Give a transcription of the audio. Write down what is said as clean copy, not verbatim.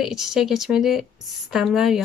İç içe geçmeli sistemler.